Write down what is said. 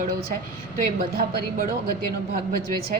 છે, તો એ બધા પરિબળો અગત્યનો ભાગ ભજવે છે.